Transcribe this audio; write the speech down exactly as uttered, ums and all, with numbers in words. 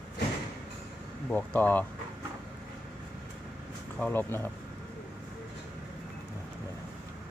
บวกต่อ เข้าลบนะครับ